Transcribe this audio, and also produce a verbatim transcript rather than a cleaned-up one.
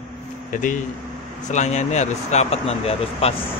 Jadi selangnya ini harus rapat nanti, harus pas.